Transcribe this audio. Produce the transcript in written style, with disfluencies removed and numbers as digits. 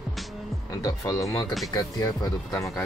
Untuk volume ketika dia baru pertama kali.